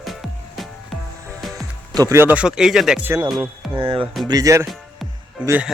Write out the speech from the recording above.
তো প্রিয় দর্শক, এই যে দেখছেন আমি ব্রিজের।